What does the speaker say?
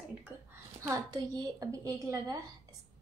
हाँ, तो ये अभी एक लगा है।